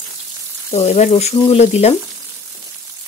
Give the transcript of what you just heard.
তো এবার রসুনগুলো দিলাম।